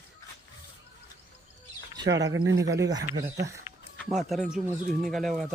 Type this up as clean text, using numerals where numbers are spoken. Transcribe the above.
शाळाकडे निघाली घराकडे. आता म्हाताऱ्यांची मस घेऊन निघाल्या बघा. आता.